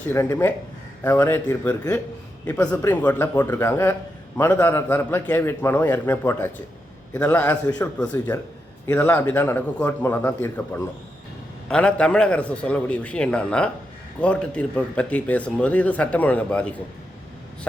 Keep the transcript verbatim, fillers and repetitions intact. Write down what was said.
ரெண்டுமே அஹ், ஒரே தீர்ப்பு இருக்குது. இப்போ சுப்ரீம் கோர்ட்டில் போட்டிருக்காங்க. மனுதாரர் தரப்பில் கேவியட் மனுவும் ஏற்கனவே போட்டாச்சு. இதெல்லாம் as usual procedure. இதெல்லாம் அப்படி தான் நடக்கும். கோர்ட் மூலம் தான் தீர்க்கப்படணும். ஆனால் தமிழக அரசு சொல்லக்கூடிய விஷயம் என்னன்னா, கோர்ட்டு தீர்ப்பை பற்றி பேசும்போது இது சட்டம் ஒழுங்கை பாதிக்கும்.